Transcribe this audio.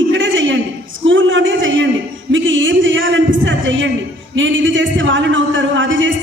ఇక్కడే చెయ్యండి, స్కూల్లోనే చెయ్యండి. మీకు ఏం చేయాలనిపిస్తే అది చెయ్యండి. నేను ఇది చేస్తే వాళ్ళు నవ్వుతారు, అది చేస్తే.